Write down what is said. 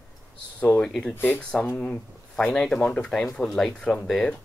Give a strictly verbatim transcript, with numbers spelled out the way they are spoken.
So it will take some finite amount of time for light from there.